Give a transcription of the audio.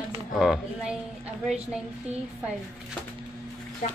Oh. Average 95.